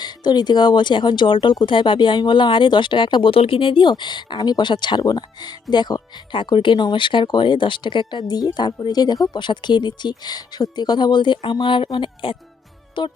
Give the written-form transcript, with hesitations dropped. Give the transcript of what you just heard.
তো ঋতিকাও বলছে এখন জল টল কোথায় পাবি? আমি বললাম আরে 10 টাকা একটা বোতল কিনে দিও, আমি প্রসাদ ছাড়বো না। দেখো ঠাকুরকে নমস্কার করে 10 টাকা একটা দিয়ে তারপরে যে দেখো প্রসাদ খেয়ে নিচ্ছি। সত্যি কথা বলতে আমার মানে এতটা।